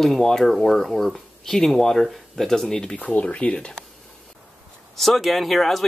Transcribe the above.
Water or heating water that doesn't need to be cooled or heated. So again here, as we